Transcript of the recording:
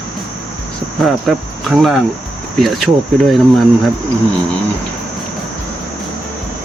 สภาพครับข้างล่างเปียกโชกไปด้วยน้ำมันครับ